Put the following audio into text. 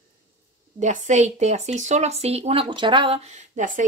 De aceite, así, solo así, una cucharada de aceite.